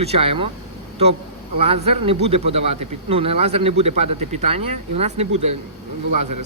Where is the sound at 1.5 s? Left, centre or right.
Centre.